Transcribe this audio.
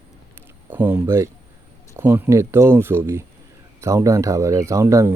ခွန်ဘိတ်ခွန်နှစ်3ဆိုပြီးဇောင်းတန်းထားပါတယ်။ဇောင်းတန်း။